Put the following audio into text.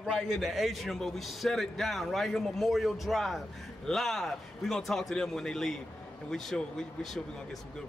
Right here, the atrium, but we shut it down right here, Memorial Drive, live. We gonna talk to them when they leave, and we sure we're gonna get some good.